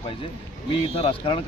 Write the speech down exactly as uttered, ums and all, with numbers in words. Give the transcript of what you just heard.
पाहिजे. मी इथं राजकारण.